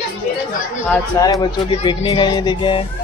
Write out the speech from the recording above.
आज सारे बच्चों की पिकनिक है, ये देखें।